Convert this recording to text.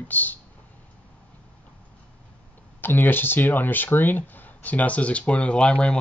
And you guys should see it on your screen. See, now it says exploiting with limera1n.